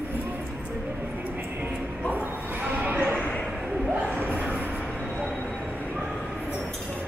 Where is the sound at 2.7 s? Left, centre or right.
Right.